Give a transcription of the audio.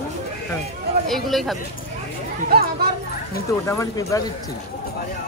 হ্যাঁ। এইগুলোই খাবি। কিন্তু ওটা আমার ফেভারিট ছিল।